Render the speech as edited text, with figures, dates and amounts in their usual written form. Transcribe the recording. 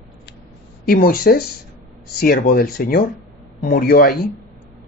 Y Moisés, siervo del Señor, murió ahí.